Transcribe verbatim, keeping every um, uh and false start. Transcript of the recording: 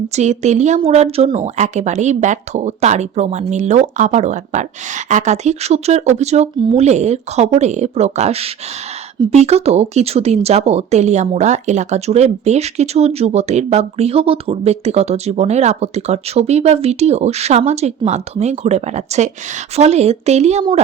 যে তেলিয়ামুড়ার জন্য একেবারেই ব্যর্থ, তারই প্রমাণ মিলল আবারও একবার। একাধিক সূত্রের অভিযোগ মূলে খবরে প্রকাশ, বিগত কিছুদিন যাবৎ তেলিয়ামুড়া এলাকা জুড়ে বেশ কিছু যুবতীর বা গৃহবধূর ব্যক্তিগত জীবনের আপত্তিকর ছবি বা ভিডিও সামাজিক মাধ্যমে ঘুরে বেড়াচ্ছে। ফলে তেলিয়ামুড়া।